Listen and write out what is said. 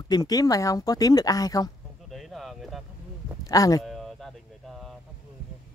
Tìm kiếm vậy không? Có tìm được ai không? Không, chỗ đấy là người ta thắp hương. À, gia đình người ta thắp hương thôi.